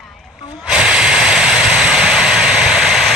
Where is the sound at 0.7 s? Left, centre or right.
Centre.